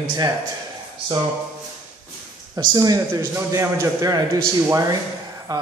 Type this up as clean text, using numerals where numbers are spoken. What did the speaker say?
Intact. So, assuming that there's no damage up there, and I do see wiring.